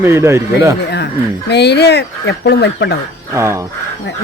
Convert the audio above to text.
മെയിലായിരിക്കും അല്ലേ? മെയില് എപ്പോഴും വലിപ്പമുണ്ടാവും.